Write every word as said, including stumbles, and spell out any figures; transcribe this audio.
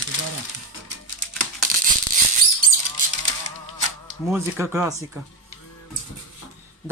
Muzică clasică.